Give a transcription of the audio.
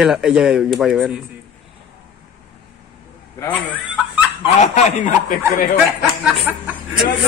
Ya va a llover. Sí, sí. Grábalo. Ay, no te creo.